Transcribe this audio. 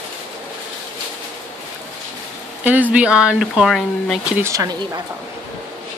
It is beyond pouring. My kitty's trying to eat my phone.